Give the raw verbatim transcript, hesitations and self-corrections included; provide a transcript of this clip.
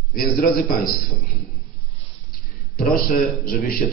Więc drodzy Państwo, proszę, żebyście